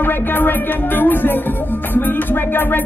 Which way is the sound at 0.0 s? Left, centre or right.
Left.